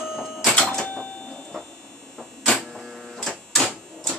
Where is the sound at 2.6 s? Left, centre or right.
Centre.